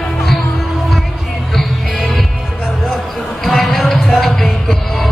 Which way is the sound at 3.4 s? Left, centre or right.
Centre.